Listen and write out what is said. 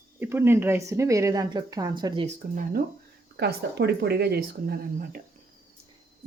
ఇప్పుడు నేను రైస్ని వేరే దాంట్లోకి ట్రాన్స్ఫర్ చేసుకున్నాను. కాస్త పొడి పొడిగా చేసుకున్నాను అనమాట.